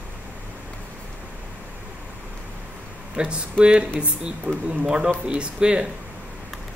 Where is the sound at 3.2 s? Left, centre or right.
Right.